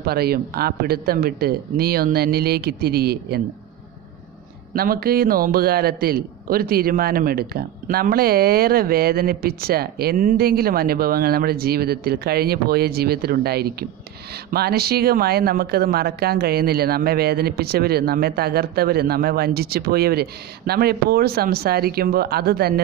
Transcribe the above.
പറയും, ആ പിടുത്തം വിട്ട് നീ ഒന്ന് എന്നിലേക്ക് തിരികെ എന്ന്. നമുക്ക് ഈ നോമ്പുകാലത്തിൽ ഒരു തീരുമാനമെടുക്കാം. നമ്മളെ ഏറെ വേദനിപ്പിച്ച എന്തെങ്കിലും അനുഭവങ്ങൾ നമ്മുടെ ജീവിതത്തിൽ കഴിഞ്ഞു പോയ ജീവിതത്തിലുണ്ടായിരിക്കും. മാനസികമായി നമുക്കത് മറക്കാൻ കഴിയുന്നില്ല. നമ്മെ വേദനിപ്പിച്ചവർ, നമ്മെ തകർത്തവർ, നമ്മെ വഞ്ചിച്ചു പോയവർ, നമ്മളെപ്പോഴും സംസാരിക്കുമ്പോൾ അത് തന്നെ.